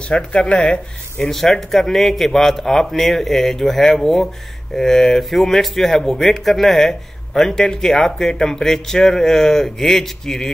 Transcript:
Insert करना है। Insert करने के बाद आपने जो है वो फ्यू मिनट्स जो है वो वेट करना है अनटिल के आपके टेम्परेचर गेज की।